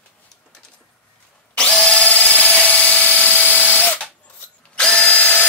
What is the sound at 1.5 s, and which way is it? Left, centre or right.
Drill, centre.